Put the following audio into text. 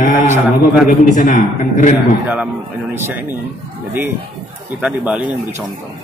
Bapak bergabung di sana, kan keren Pak. Di dalam Indonesia ini. Jadi kita di Bali yang beri contoh.